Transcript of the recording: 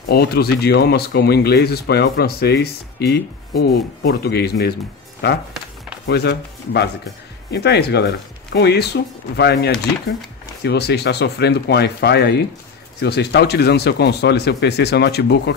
Outros idiomas como inglês, espanhol, francês e o português mesmo, tá? Coisa básica. Então é isso, galera. Com isso, vai a minha dica. Se você está sofrendo com Wi-Fi aí, se você está utilizando seu console, seu PC, seu notebook,